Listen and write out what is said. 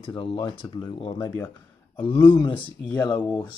To the lighter blue, or maybe a luminous yellow or